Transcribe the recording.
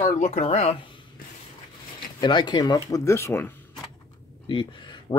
Started looking around, and I came up with this one, the